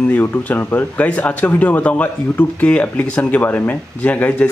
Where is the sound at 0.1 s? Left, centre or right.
Left.